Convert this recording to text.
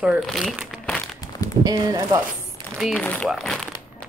Week. And I bought these as well.